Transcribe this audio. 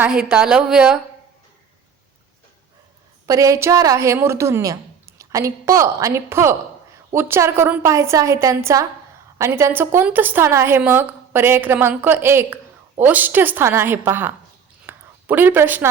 आहे तालव्य, पर्याय 4 आहे मूर्धन्य. आणि प आणि फ उच्चार करून पाहायचा आहे त्यांचा आणि त्यांचं कोणतं स्थान आहे मग? पर्याय क्रमांक 1 ओष्ठ्य स्थान आहे. पहा, पुढील प्रश्न.